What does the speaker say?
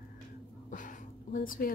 Once we